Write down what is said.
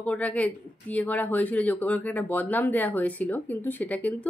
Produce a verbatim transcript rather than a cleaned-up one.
ওটাকে ইয়ে করা হয়েছিল যে ওকে একটা বদনাম দেওয়া হয়েছিল, কিন্তু সেটা কিন্তু।